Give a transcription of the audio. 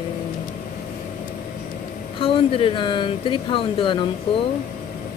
파운드는 3파운드가 넘고.